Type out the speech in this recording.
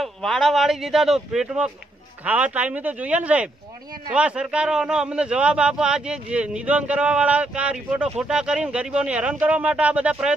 વાડા વાળી દીધા તો પેટમાં ખાવા ટાઈમે તો જોઈએ ને સાહેબ. તો આ સરકારોનો અમને જવાબ આપો. આ જે નિદાન કરવા વાળા આ રિપોર્ટો ખોટા કરીને ગરીબોને હેરાન કરવા માટે આ બધા પ્રયત્ન.